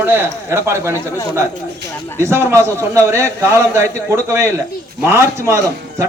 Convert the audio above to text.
எடப்பாடி பழனிசாமி சொன்னார். டிசம்பர் மாதம் சொன்னவரே காலம் தாழ்த்தி கொடுக்கவே இல்லை. மார்ச் மாதம்.